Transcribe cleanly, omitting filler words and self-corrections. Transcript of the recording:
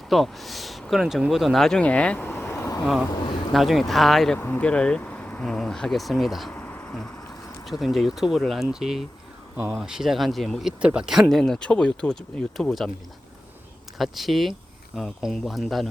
또 그런 정보도 나중에 다 이렇게 공개를 하겠습니다. 저도 이제 유튜브를 시작한 지 뭐 이틀밖에 안 되는 초보 유튜버자입니다. 같이 공부한다는.